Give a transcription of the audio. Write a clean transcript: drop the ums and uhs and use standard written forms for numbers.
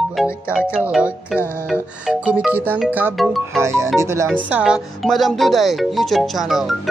Nakakaloka. Kumikitang kabuhayan dito lang sa Madam Duday YouTube channel.